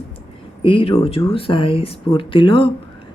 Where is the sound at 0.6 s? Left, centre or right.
Left.